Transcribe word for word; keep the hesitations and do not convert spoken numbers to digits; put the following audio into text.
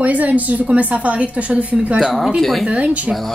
Coisa antes de tu começar a falar o que que tu achou do filme, que eu acho muito Tá, ok. importante. Vai lá.